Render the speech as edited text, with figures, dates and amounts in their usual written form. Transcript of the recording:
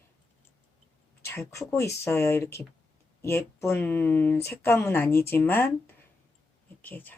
잘 크고 있어요. 이렇게 예쁜 색감은 아니지만 이렇게 잘.